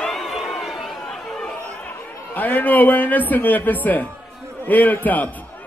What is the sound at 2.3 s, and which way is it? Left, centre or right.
A man's voice, left.